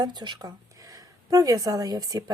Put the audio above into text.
Ланцюжка. Пров'язала я всі.